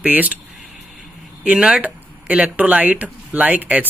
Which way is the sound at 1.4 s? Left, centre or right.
Centre.